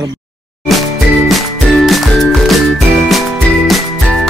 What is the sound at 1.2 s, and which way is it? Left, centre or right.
Music, centre.